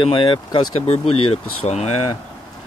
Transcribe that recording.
Aí é por causa que é borbulheira, pessoal, não é.